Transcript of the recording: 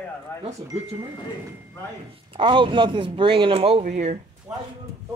That's a good tomato. I hope nothing's bringing them over here.